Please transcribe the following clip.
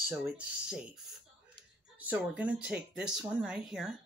So it's safe. So we're going to take this one right here.